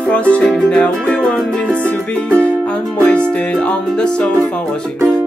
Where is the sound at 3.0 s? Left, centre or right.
Centre.